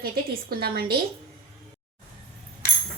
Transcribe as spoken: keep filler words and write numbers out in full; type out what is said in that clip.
అయితే తీసుకుందామండి.